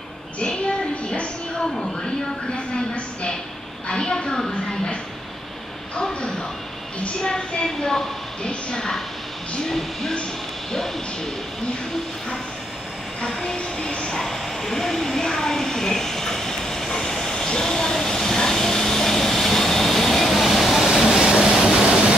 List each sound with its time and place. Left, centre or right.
2.5 s a woman's voice: left
7.2 s a woman's voice: left
13.2 s a woman's voice: centre
14.2 s a sound: centre
20.9 s vehicle: centre